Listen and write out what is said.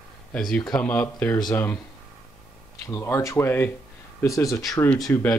As you come up, there's a little archway. This is a true two-bedroom.